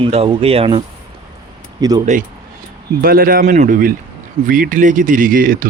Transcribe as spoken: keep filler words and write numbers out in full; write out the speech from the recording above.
ഉണ്ടാവുകയാണ്. ഇതോടെ ബലരാമനൊടുവിൽ വീട്ടിലേക്ക് തിരികെ എത്തുന്നു.